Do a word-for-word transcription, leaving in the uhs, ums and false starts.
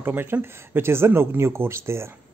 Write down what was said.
Automation, which is the new course there.